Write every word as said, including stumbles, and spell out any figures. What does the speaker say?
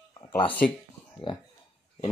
klasik ya.